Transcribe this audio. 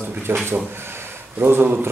Zastupiteľstvo rozhodlo.